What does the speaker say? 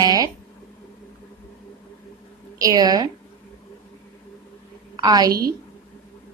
Air, eye.